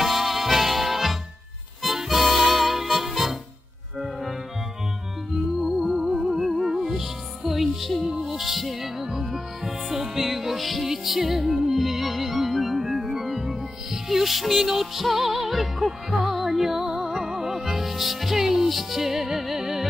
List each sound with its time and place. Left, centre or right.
0.0 s music: centre
4.0 s organ: centre
5.6 s music: centre